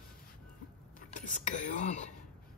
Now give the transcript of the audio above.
Put this guy on.